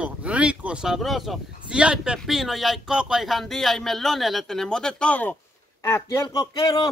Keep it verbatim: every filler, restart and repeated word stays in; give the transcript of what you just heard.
Rico, sabroso. Si hay pepino, y hay coco, hay jandía, hay melones, le tenemos de todo. Aquí el coquero.